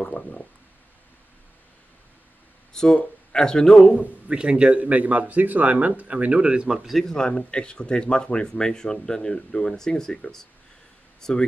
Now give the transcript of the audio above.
About now. So as we know, we can make a multiple sequence alignment, and we know that this multiple sequence alignment actually contains much more information than you do in a single sequence. So we